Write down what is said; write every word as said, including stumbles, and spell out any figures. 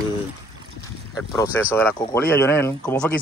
El proceso de la cocolía, Jonel. ¿Cómo fue que